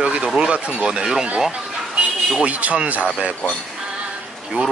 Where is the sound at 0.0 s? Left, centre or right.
Right.